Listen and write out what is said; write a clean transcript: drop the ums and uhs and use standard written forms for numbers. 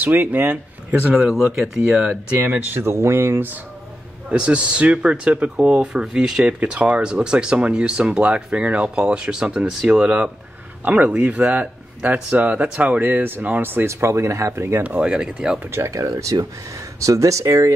Sweet, man. Here's another look at the damage to the wings. This is super typical for V-shaped guitars. It looks like someone used some black fingernail polish or something to seal it up. I'm gonna leave that. That's how it is, and honestly, it's probably gonna happen again. Oh, I gotta get the output jack out of there too. So this area